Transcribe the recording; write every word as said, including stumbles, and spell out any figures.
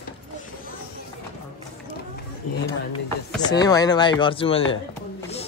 Same होइन भाइ, गर्छु मैले।